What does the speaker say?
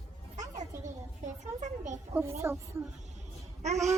사이즈가 되게 그 청자인데 없어 없어. 아.